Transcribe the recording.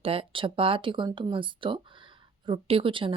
ಚಪಾತಿಗಂತೂ ಮಸ್ತು, ರೊಟ್ಟಿಗೂ ಚೆನ್ನಾಗಿ.